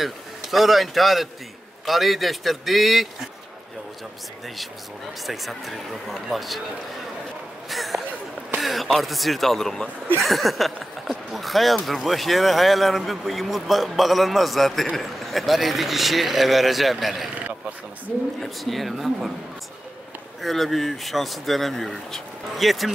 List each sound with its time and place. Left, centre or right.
0.0 s speech: centre
5.2 s speech: centre
7.7 s a sound: centre
8.5 s speech: centre
18.4 s speech: centre
20.4 s speech: centre